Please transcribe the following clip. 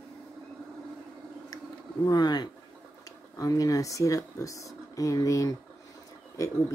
Right, I'm gonna set up this and then it will be.